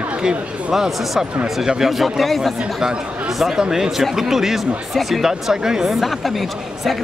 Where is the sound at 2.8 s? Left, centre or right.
Centre.